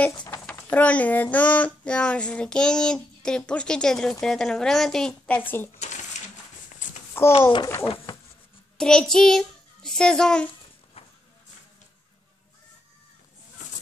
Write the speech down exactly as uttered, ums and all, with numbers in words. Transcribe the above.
Ронин едно, двама шурикени, три пушки, четири остриета на времето и пет сили. Кол от трети сезон.